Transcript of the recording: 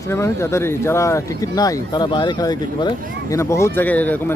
যারা টিকিট নাই তারা বাইরে খেলা দেখতে পারে। এখানে বহুত জায়গায় এরকম।